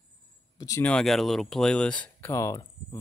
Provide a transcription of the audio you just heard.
But you know I got a little playlist called